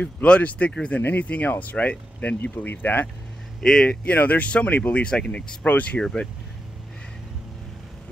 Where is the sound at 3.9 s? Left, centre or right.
Left.